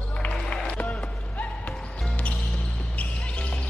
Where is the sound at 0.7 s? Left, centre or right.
Left.